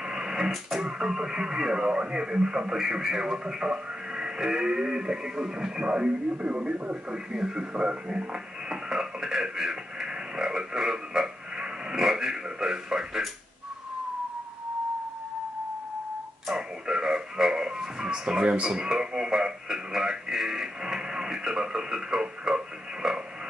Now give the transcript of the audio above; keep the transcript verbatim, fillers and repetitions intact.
Skąd to się wzięło? Nie wiem, skąd to się wzięło. Toż to yy, takiego zwyczaju nie było. Mnie też to śmieszy strasznie. No nie wiem, no ale trudno. No dziwne to jest faktycznie. Domu teraz, no. Zostawiłem sobie. W domu ma trzy znaki i, i trzeba to wszystko obskoczyć, no.